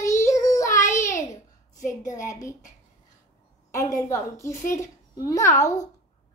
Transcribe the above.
Lion, said the rabbit. And the donkey said, now.